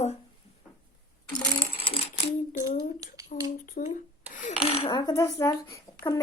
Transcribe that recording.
1, 2, 4, 6. Arkadaşlar.